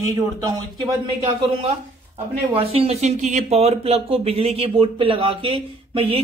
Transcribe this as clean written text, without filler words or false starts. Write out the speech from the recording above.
जोड़ता हूँ। इसके बाद मैं क्या करूंगा, अपने वॉशिंग मशीन की ये पावर प्लग को बिजली की बोर्ड पे लगा के मैं ये